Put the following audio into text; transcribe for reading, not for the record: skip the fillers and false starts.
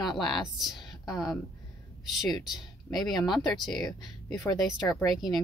Not last, shoot, maybe a month or two before they start breaking and